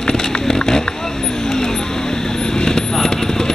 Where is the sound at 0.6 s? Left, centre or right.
Centre.